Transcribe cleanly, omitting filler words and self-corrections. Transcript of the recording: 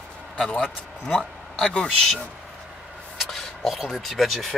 À droite, moins à gauche. On retrouve des petits badges.